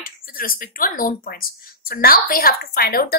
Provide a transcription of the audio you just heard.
with respect to a known points. So now we have to find out the